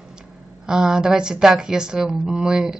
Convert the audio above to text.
Давайте так, если мы